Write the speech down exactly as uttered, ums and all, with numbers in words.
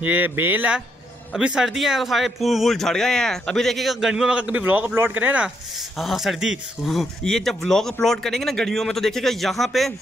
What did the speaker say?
ये बेल है, अभी सर्दी है तो सारे फूल वूल झड़ गए हैं। अभी देखिएगा गर्मियों में अगर कभी व्लॉग अपलोड करें ना, हाँ सर्दी, ये जब व्लॉग अपलोड करेंगे ना गर्मियों में तो देखिएगा यहाँ पे।